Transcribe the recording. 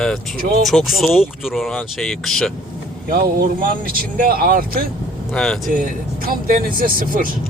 Evet, çok soğuktur oranın şeyi, kışı. Ya ormanın içinde artı tam denize sıfır.